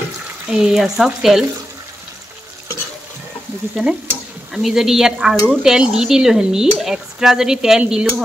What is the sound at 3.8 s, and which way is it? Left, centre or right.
Stir, right.